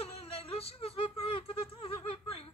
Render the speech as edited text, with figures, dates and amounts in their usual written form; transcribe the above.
And I knew she was referring to the times that we bring.